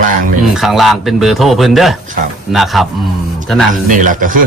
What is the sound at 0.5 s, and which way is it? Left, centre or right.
Speech, centre.